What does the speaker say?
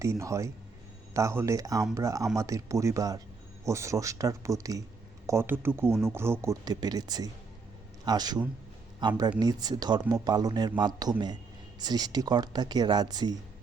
দিন হয়, তাহলে আমরা আমাদের পরিবার ও স্রষ্টার প্রতি কতটুকু অনুগ্রহ করতে পেরেছি? আসুন আমরা নিজ ধর্ম পালনের মাধ্যমে সৃষ্টিকর্তাকে রাজি।